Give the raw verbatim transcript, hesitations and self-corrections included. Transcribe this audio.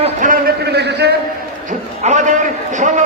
থানার নেতৃবৃন্দ এসেছে। আমাদের।